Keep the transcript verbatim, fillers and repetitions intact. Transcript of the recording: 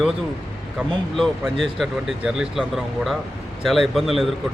ఈరోజు ఖమ్మంలో పనిచేసేటటువంటి జర్నలిస్టులందరం కూడా చాలా ఇబ్బందులు ఎదుర్కొంటున్నాం.